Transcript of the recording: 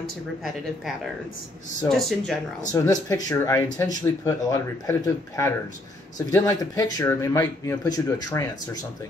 To repetitive patterns, just in general. So in this picture, I intentionally put a lot of repetitive patterns. So if you didn't like the picture, I mean, it might put you into a trance or something.